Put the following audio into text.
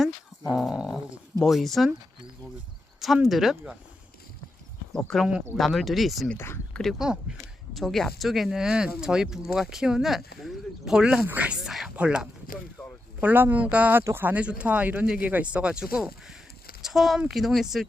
머이순, 참드릅 뭐 그런 나물들이 있습니다. 그리고 저기 앞쪽에는 저희 부부가 키우는 벌나무가 있어요. 벌나무. 벌나무가 또 간에 좋다 이런 얘기가 있어가지고 처음 귀농했을